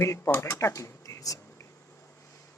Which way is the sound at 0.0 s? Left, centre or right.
Left.